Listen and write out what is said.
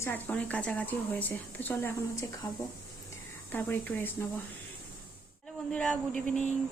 আজকে অনেক কাছাকাছিও হয়েছে। তো চলো এখন হচ্ছে খাবো, তারপর একটু রেস্ট নেবো। হ্যালো বন্ধুরা, গুড ইভিনিং।